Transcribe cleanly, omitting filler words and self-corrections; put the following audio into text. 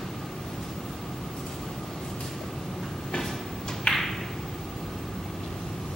(no speech)